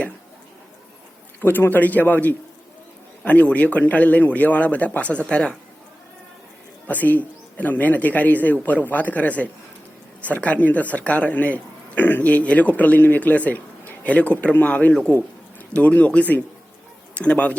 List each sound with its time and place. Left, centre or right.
1.4 s a man's voice: left; by 5.5 s centre
6.8 s speech: left